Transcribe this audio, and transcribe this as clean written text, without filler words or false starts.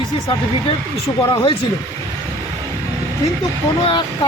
certificate issue করা হয়েছিল, কিন্তু কোনো এক